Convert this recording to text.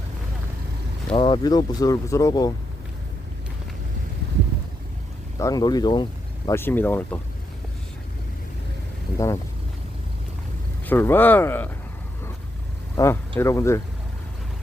아, 비도 부슬부슬하고 딱 놀기 좋은 날씨입니다. 오늘 또 일단은 출발. 아, 여러분들.